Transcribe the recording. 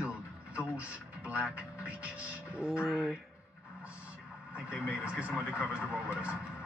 Those black beaches. Ooh. Shit. I think they made us. Get some undercovers to roll with us.